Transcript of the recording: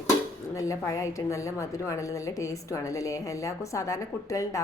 നല്ല പഴമായിട്ടുണ്ട്, നല്ല മധുരമാണല്ലോ, നല്ല ടേസ്റ്റും ആണല്ലോ അല്ലേ. എല്ലാവർക്കും സാധാരണ കുട്ടികളുണ്ടാവും.